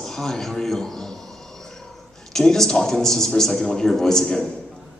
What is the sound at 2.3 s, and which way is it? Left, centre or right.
A man's voice, centre.